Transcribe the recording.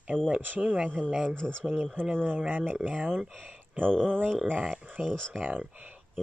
And what she recommends is when you put a little rabbit down, don't go like that, face down. You